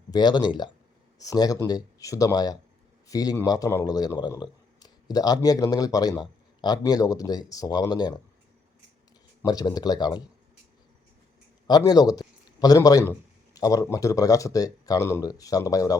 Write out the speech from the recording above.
വേദനയില്ല, സ്നേഹത്തിന്റെ ശുദ്ധമായ ഫീലിംഗ് മാത്രമാണുള്ളത് എന്ന് പറയുന്നുണ്ട്. ഇത് ആത്മീയ ഗ്രന്ഥങ്ങളിൽ പറയുന്ന ആത്മീയ ലോകത്തിന്റെ സ്വഭാവം തന്നെയാണ്. മരിച്ച ബന്ധുക്കളെ കാണൽ. ആത്മീയ ലോകത്ത് പലരും പറയുന്നു അവർ മറ്റൊരു പ്രകാശത്തെ കാണുന്നുണ്ട്, ശാന്തമായ ഒരു.